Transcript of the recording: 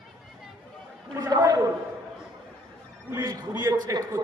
Police আবার বলল, police ঘুরিয়ে চেক।